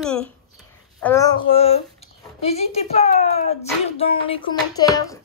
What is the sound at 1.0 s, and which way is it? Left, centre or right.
Speech, centre.